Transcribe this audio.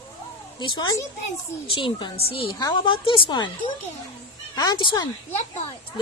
This one? Chimpanzee. Chimpanzee. How about this one? Toucan. Ah, this one? Leopard.